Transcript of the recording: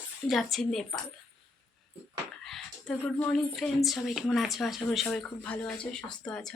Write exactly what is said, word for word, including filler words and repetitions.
যাচ্ছি নেপাল। তো good morning friends, সবাই কেমন আছো? আশা করি সবাই খুব ভালো আছো, সুস্থ আছো।